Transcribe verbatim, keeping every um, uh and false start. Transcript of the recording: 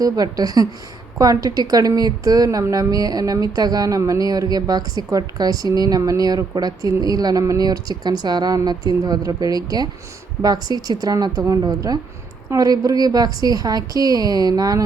But quantity ಕಡಿಮೆ ಇತ್ತು. ನಮ್ಮ ನಮಿ ನಮಿತಾಗ ನಮ್ಮ ಮನೆಯವ್ರಿಗೆ ಬಾಕ್ಸಿಗೆ ಕೊಟ್ಟು ಕಳ್ಸೀನಿ. ನಮ್ಮ ಮನೆಯವರು ಕೂಡ ತಿಂದು ಇಲ್ಲ, ನಮ್ಮ ಮನೆಯವ್ರು ಚಿಕನ್ ಸಾರು ಅನ್ನ ತಿಂದು ಹೋದರು ಬೆಳಿಗ್ಗೆ. ಬಾಕ್ಸಿಗೆ ಚಿತ್ರಾನ್ನ ತೊಗೊಂಡು ಹೋದ್ರು. ಅವರಿಬ್ರಿಗೆ ಬಾಕ್ಸಿಗೆ ಹಾಕಿ ನಾನು.